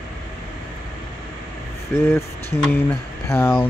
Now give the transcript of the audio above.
15 pound.